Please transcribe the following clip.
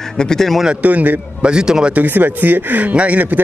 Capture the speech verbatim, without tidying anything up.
Na hôpital mona tonde, bazwi tonga, batongisi, batie ngai naki na hôpital.